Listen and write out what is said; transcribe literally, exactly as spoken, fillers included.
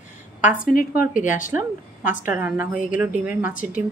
পাঁচ মিনিট পর ফিরে আসলাম, মাছটা রান্না হয়ে গেল, ডিমের মাছের ডিম।